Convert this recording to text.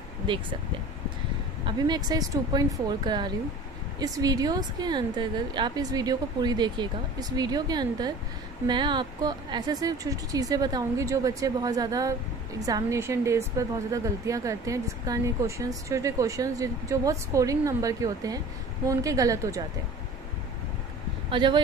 देख सकते हैं। अभी मैं एक्सरसाइज 2.4 करा रही हूँ। इस वीडियोस के अंतर्गत आप इस वीडियो को पूरी देखिएगा। इस वीडियो के अंदर मैं आपको ऐसे ऐसे छोटी छोटी चीज़ें बताऊंगी जो बच्चे बहुत ज़्यादा एग्जामिनेशन डेज़ पर बहुत ज़्यादा गलतियां करते हैं, जिसके कारण ये क्वेश्चंस, छोटे क्वेश्चंस जो बहुत स्कोरिंग नंबर के होते हैं वो उनके गलत हो जाते हैं। और जब वो